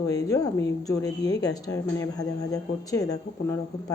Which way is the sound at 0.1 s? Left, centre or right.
Centre.